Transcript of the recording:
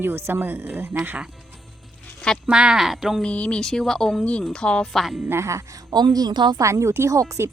อยู่เสมอนะคะ ถัดมาตรงนี้มีชื่อว่าองค์หญิงทอฝันนะคะ องค์หญิงทอฝันอยู่ที่